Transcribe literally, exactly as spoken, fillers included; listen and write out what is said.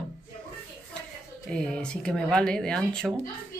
Eh, sí que me vale de ancho.